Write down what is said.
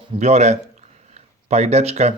Biorę pajdeczkę.